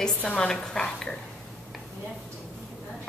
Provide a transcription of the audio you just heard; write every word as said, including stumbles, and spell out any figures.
Place them on a cracker. Nifty. Look at that.